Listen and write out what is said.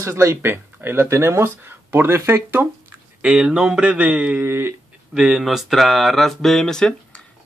Es la IP, ahí la tenemos. Por defecto, el nombre de nuestra RaspBMC.